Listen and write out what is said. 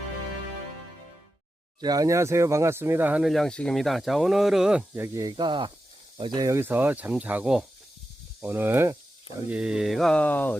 자, 안녕하세요. 반갑습니다. 하늘양식입니다. 자, 오늘은 여기가 어제 여기서 잠자고 오늘 여기가